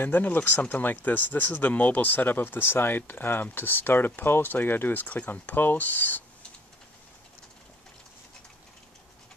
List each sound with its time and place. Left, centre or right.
0.0 s speech: left